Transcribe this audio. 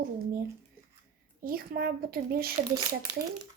Їх має бути більше 10.